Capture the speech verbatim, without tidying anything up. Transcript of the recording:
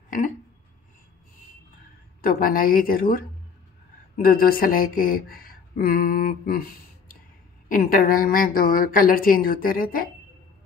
है ना। तो बनाइए ज़रूर, दो दो सिलाई के इंटरवल में दो कलर चेंज होते रहते हैं।